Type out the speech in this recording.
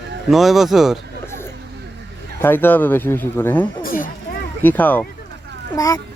9 বছর। খাইতে হবে বেশি বেশি করে। হ্যাঁ, কি খাও? ভাত।